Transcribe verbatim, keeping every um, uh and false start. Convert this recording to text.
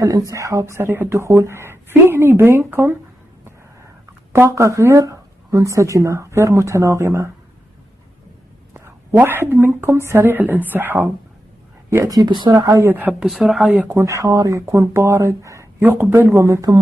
الانسحاب، سريع الدخول. في هني بينكم طاقة غير منسجمة، غير متناغمة. واحد منكم سريع الانسحاب، يأتي بسرعة، يذهب بسرعة، يكون حار، يكون بارد، يقبل ومن ثم.